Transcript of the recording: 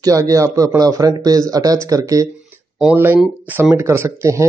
के आगे आप अपना front page attach करके ऑनलाइन सबमिट कर सकते हैं।